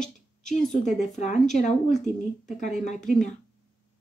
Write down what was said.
500 de franci erau ultimii pe care îi mai primea.